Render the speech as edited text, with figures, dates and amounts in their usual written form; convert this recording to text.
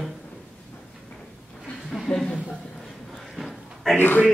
And you